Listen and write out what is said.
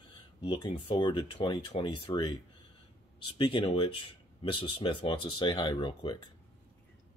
Looking forward to 2023. Speaking of which, Mrs. Smith wants to say hi real quick.